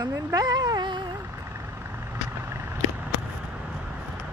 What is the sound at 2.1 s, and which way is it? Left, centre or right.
Vehicle, right.